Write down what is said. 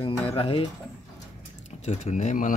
Yang merah iki jodone malah.